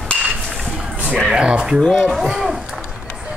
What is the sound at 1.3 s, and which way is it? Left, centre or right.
Speech, centre.